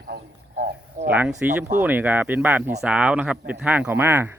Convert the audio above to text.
หลังสีชมพูนี่ก็เป็นบ้านพี่สาวนะครับ เป็นทางเข้ามา